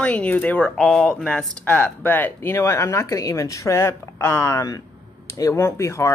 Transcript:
You, they were all messed up, but you know what? I'm not going to even trip. It won't be hard.